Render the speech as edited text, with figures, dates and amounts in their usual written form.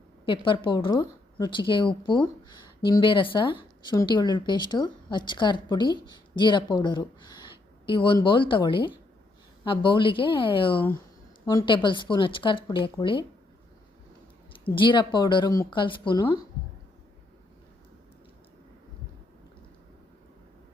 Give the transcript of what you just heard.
Pepper powder, ರುಚಿಗೆ ಉಪ್ಪು, ನಿಂಬೆ ರಸ, ಶುಂಠಿ ಬೆಳ್ಳುಳ್ಳಿ ಪೇಸ್ಟು, ಅಚ್ಚ ಖಾರದ ಪುಡಿ, ಜೀರಾ ಪೌಡರು. ಈಗ ಒಂದು ಬೌಲ್ ತಗೊಳ್ಳಿ. ಆ ಬೌಲಿಗೆ 1 ಟೇಬಲ್ ಸ್ಪೂನ್ ಅಚ್ಚ ಖಾರದ ಪುಡಿ ಹಾಕ್ಕೊಳ್ಳಿ. Jeera powder 3/4 spoon.